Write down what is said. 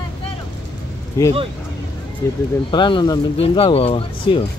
Y desde temprano andan vendiendo agua, ¿va? Sí, ¿va?